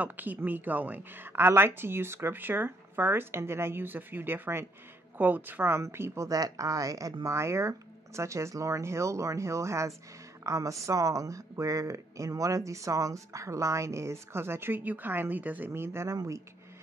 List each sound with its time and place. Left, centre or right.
0.0 s speech: right
6.2 s speech: right
7.2 s speech: right
15.7 s speech: right